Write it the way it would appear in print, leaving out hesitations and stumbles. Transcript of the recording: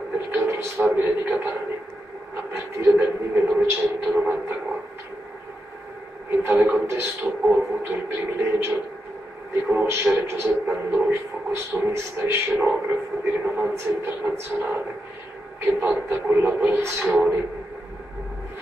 Del Teatro Stabile di Catania a partire dal 1994. In tale contesto ho avuto il privilegio di conoscere Giuseppe Andolfo, costumista e scenografo di rinomanza internazionale che vanta collaborazioni.